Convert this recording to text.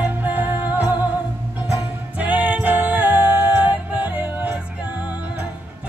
Found. Turned to look, but it was gone.